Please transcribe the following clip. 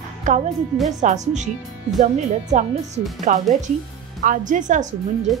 काव्याचं तिच्या सासूशी जमलेलं चांगलं सूत काव्याची आजे सासू म्हणजे.